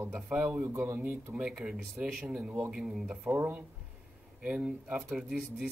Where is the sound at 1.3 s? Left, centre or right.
Right.